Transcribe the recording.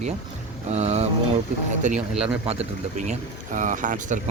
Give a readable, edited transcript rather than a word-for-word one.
உங்களுக்கு தெரியும், எல்லாருமே பார்த்துட்டு இருந்திருப்பீங்க. ஹாம்ஸ்டர்.